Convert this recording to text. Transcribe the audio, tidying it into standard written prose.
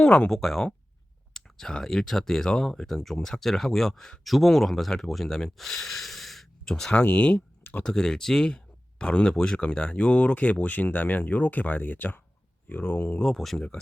한번 볼까요? 자, 1차트에서 일단 좀 삭제를 하고요. 주봉으로 한번 살펴보신다면 좀 상황이 어떻게 될지 바로 눈에 보이실 겁니다. 요렇게 보신다면 요렇게 봐야 되겠죠. 요런 거 보시면 될 것 같습니다.